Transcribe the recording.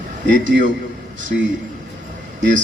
ATO Shri S.